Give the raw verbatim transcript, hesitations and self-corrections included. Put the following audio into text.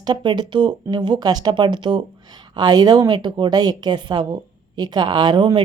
కష్టపెడుతూ నువ్వు కష్టపడుతూ ఆ ఐదవ మెట్టు కూడా ఎక్కేస్తావు. ఇక ఆరవ మెట్టు.